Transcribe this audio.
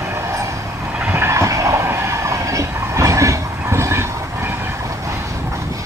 (no speech)